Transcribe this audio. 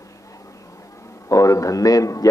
और धन्ने।